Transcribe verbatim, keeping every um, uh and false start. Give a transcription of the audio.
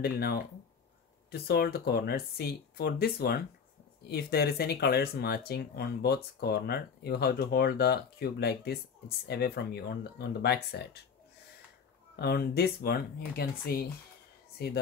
Now to solve the corners, see for this one, if there is any colors matching on both corner, you have to hold the cube like this, it's away from you on the, on the back side. On this one you can see see the